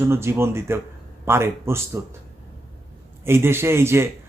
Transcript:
জন্য জীবন দিতে পারে, প্রস্তুত। এই দেশে এই যে